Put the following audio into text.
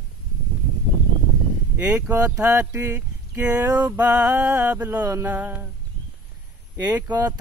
এই কথাটি কেউ ভাবল না, এই কথা।